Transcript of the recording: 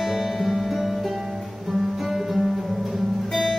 (no speech)